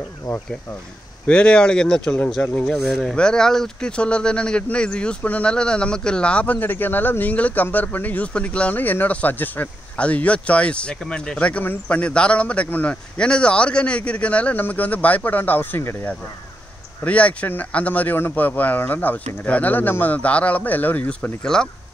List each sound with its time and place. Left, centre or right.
1.2 s speech: centre; by 16.1 s left
17.0 s speech: centre